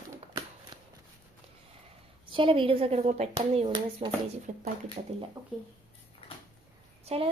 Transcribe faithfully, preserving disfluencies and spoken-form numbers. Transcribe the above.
ചില വീഡിയോസൊക്കെ എടുക്കുമ്പോൾ പെട്ടെന്ന് യൂണിവേഴ്സ് മെസ്സേജ് ഫ്ലിപ്പായി കിട്ടത്തില്ല. ഓക്കെ, ചില.